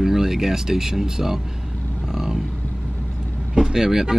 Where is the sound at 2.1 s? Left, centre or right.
Centre.